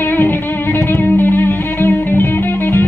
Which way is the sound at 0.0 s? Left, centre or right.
Left.